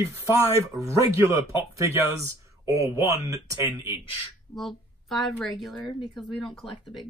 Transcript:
5 regular pop figures or 1 10-inch? Well, 5 regular, because we don't collect the big